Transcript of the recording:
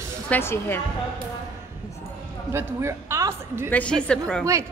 Especially here. But we're awesome. But she's a pro. Wait.